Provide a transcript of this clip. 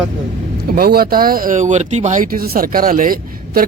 भाऊ, आता वरती महायुतीचं सरकार आलंय तर.